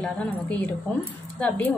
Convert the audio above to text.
தான் நமக்கு இருக்கும். அது அப்படியே.